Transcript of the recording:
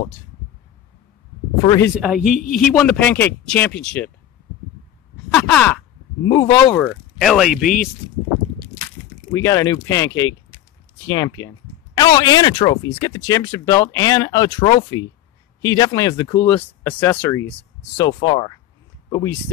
For his, he won the pancake championship. Ha ha! Move over, LA Beast. We got a new pancake champion. Oh, and a trophy. He's got the championship belt and a trophy. He definitely has the coolest accessories so far. But we